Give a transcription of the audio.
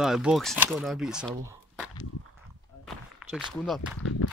Daj, bok si to nabij samo. Ček sekunda.